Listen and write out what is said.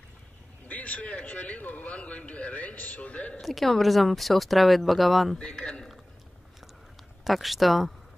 Таким образом, все устраивает Бхагаван. Так что